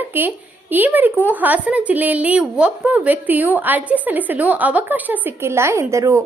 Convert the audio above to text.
ಈವರೆಗೂ ಹಾಸನ ಜಿಲ್ಲೆಯಲ್ಲಿ ಒಬ್ಬ ವ್ಯಕ್ತಿಯು ಅರ್ಜಿ ಸಲ್ಲಿಸಲು ಅವಕಾಶ ಸಿಕ್ಕಿಲ್ಲ ಎಂದರು.